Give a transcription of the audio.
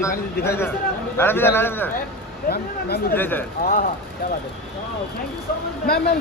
Madam इधर, madam इधर, इधर। हाँ हाँ, क्या बात है। Thank you so much ma'am.